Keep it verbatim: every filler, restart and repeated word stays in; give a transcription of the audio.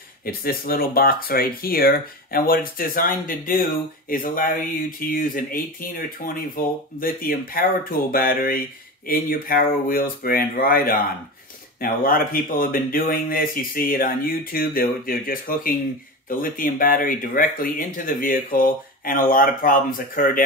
It's this little box right here, and what it's designed to do is allow you to use an eighteen or twenty volt lithium power tool battery in your Power Wheels brand ride-on. Now, a lot of people have been doing this. You see it on YouTube. They're, they're just hooking the lithium battery directly into the vehicle, and a lot of problems occur down.